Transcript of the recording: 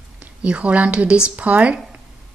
You hold on to this part.